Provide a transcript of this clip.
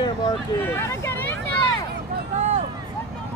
Marcus. Gotta get in there. Go, go.